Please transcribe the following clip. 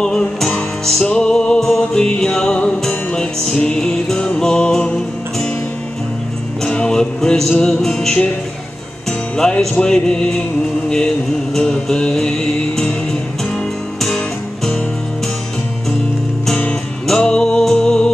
So the young might see the morn. Now a prison ship lies waiting in the bay. No.